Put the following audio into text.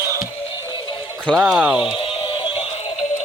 Clown.